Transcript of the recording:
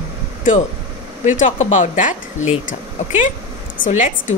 The. We'll talk about that later. Okay? So let's do